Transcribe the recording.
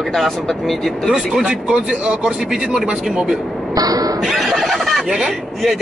Kita nggak sempet mijit tuh. Terus kursi pijit mau dimasukin mobil. Iya kan? Iya.